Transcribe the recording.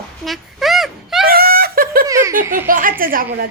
না। আচ্ছা, যাবো না।